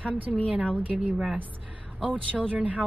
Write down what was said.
Come to me and I will give you rest. Oh, children, how